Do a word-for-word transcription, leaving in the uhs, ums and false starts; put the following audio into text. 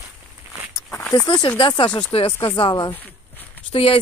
Ты слышишь, да, Саша, что я сказала? Что я